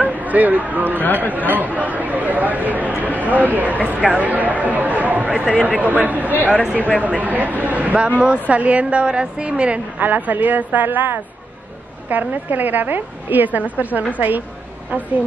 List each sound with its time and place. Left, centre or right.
0.0 s a woman's voice: right
5.5 s a man's voice: left
5.8 s a woman's voice: right
9.9 s a woman's voice: right